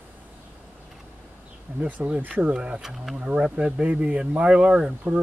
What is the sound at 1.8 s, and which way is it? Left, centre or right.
Speech, right.